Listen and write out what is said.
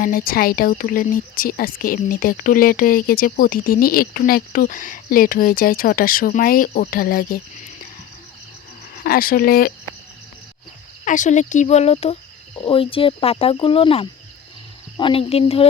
মানে ছাইটাও তুলে নিচ্ছি। আজকে এমনিতে একটু লেট হয়ে গেছে, প্রতিদিনই একটু না একটু লেট হয়ে যায়, 6টার সময় ওঠা লাগে। আসলে আসলে কি বলো তো, ওই যে পাতাগুলো না অনেক দিন ধরে।